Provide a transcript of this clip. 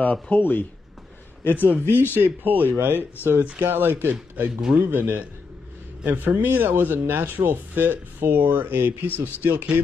Pulley. It's a V-shaped pulley, right? So it's got like a groove in it. And for me, that was a natural fit for a piece of steel cable.